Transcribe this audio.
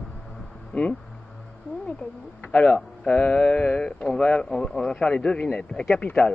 Oui, mais t'as dit. Alors, on va faire les devinettes. La capitale.